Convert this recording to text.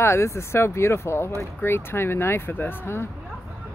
This is so beautiful. What a great time of night for this, huh?